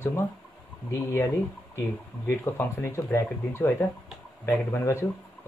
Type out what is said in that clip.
म DELET डिलिटको function लिन्छु, bracket दिन्छु है त, ब्राकेट बन्द गर्छु।